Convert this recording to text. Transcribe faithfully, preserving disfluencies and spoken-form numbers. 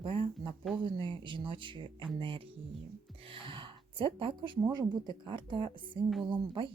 Наповненою жіночою енергією. Це також може бути карта символом.